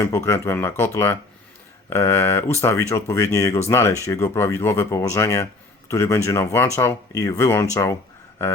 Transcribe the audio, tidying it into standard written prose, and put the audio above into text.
Pokrętłem na kotle ustawić odpowiednie jego, znaleźć jego prawidłowe położenie, który będzie nam włączał i wyłączał.